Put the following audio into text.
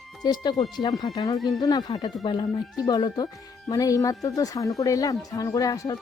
চেষ্টা করছিলাম ফাটানোর, কিন্তু না ফাটাতে পারলাম না। কি বলো তো, মানে এইমাত্র তো স্নান করে এলাম, স্নান করে আসার।